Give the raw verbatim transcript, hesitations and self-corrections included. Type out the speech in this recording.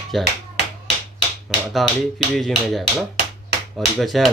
ရိုက်နော်အသာလေးဖြည်းဖြည်းချင်းပဲရိုက်ပါနော်ဟောဒီဘက်ခြမ်း။